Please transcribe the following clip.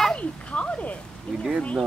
You caught it. We did.